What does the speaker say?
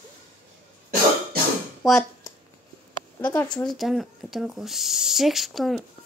What? Look how short tengo 6 clone.